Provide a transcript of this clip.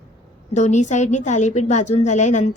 दोन्ही साईडनी थालीपीठ भाजून झालं आहे. नंतर.